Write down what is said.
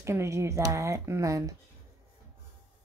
Gonna do that, and then.